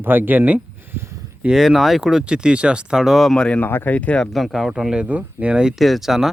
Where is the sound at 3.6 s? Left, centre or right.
Left.